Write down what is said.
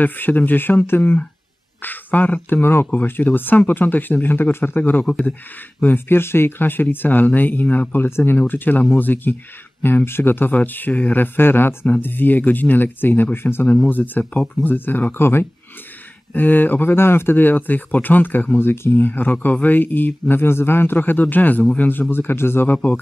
W 74 roku, właściwie to był sam początek 74 roku, kiedy byłem w pierwszej klasie licealnej i na polecenie nauczyciela muzyki miałem przygotować referat na 2 godziny lekcyjne poświęcone muzyce pop, muzyce rockowej. Opowiadałem wtedy o tych początkach muzyki rockowej i nawiązywałem trochę do jazzu, mówiąc, że muzyka jazzowa po